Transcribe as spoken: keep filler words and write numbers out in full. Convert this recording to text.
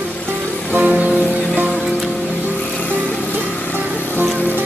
(no speech)